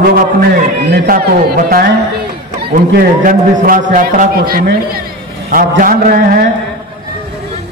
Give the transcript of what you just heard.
लोग अपने नेता को बताएं, उनके जन विश्वास यात्रा को सुने। आप जान रहे हैं।